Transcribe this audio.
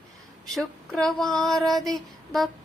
ಶುಕ್ರವಾರದಿ.